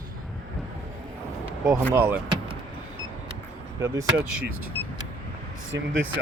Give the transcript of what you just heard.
Погнали. 56, 70.